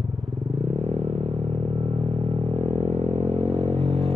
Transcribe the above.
(no speech)